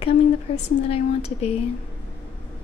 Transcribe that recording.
Becoming the person that I want to be.